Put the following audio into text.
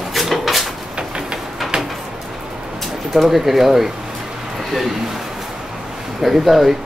Aquí está lo que quería David. Aquí está David.